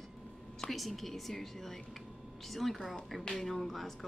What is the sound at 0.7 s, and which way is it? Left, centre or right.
Speech, centre.